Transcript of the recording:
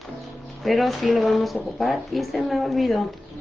Pero sí lo vamos a ocupar y se me olvidó.